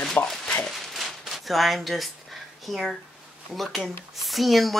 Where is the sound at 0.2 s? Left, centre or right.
Left.